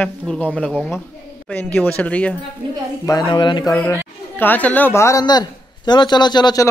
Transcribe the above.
गुड़गांव में लगवाऊंगा। इनकी वो चल रही है, बायना वगैरह निकाल रहे हैं। कहाँ चल रहे हो? बाहर अंदर? चलो चलो चलो चलो।